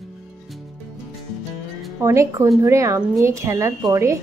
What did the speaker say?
অনেকক্ষণ ধরে আম নিয়ে খেলার পরে।